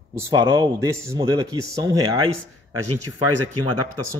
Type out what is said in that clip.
Os farol desses modelos aqui são reais. A gente faz aqui uma adaptação.